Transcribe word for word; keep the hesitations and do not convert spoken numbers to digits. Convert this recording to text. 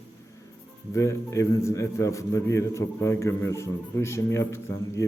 Ve evinizin etrafında bir yere toprağa gömüyorsunuz. Bu işlemi yaptıktan